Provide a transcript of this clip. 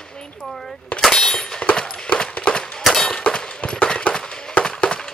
Lean forward.